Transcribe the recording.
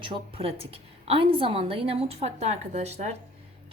Çok pratik. Aynı zamanda yine mutfakta arkadaşlar.